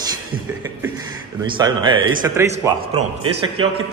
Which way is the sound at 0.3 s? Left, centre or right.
Centre.